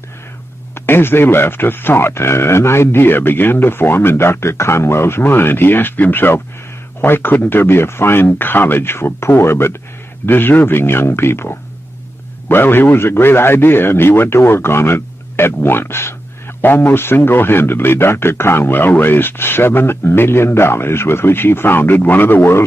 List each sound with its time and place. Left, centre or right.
0.7 s a man's voice: left